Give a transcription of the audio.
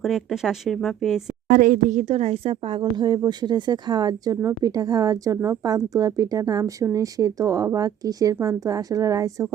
করে একটা শাশুড়ি মা পেয়েছি। আর এদিকে তো রাইসা পাগল হয়ে বসে রয়েছে খাওয়ার জন্য, পিঠা খাওয়ার জন্য। পান্তুয়া পিঠা নাম শুনে সে তো অবাক, কিসের পান্তুয়া? আসলে রাইসও।